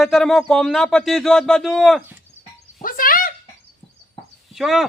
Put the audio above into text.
ખેતરમાં કોમના પતિ જોત બધું. શું?